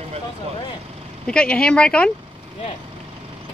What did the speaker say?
You got your handbrake on? Yeah.